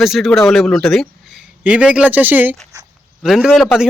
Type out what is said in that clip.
Facility కూడా available ఉంటుంది. ఈ వెహికల్ వచ్చేసి 2017.